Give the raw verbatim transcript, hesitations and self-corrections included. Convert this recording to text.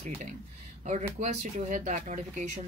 Reading. I would request you to hit that notification.